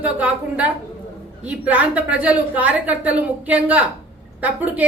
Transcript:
కాకుండా ఈ ప్రాంత ప్రజలు, కార్యకర్తలు ముఖ్యంగా తప్పుడు.